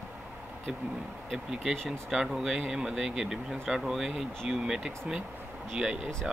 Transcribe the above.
Application start हो गए हैं, मतलब कि एडमिशन स्टार्ट हो गए हैं जियोमेटिक्स में, GIS।